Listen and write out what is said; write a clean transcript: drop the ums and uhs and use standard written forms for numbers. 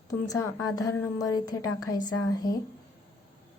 तुमचा आधार नंबर इथे टाकायचा आहे.